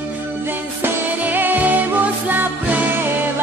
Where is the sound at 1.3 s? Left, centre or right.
Right.